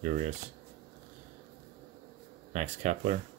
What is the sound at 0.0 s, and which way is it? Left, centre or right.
Speech, right.